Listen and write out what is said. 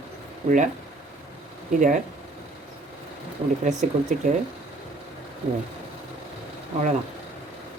உள்ள இதை இப்படி ப்ரெஸ்ஸு கொடுத்துட்டு அவ்வளோதான்.